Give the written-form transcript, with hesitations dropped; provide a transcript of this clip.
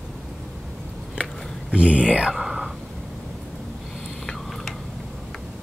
Yeah.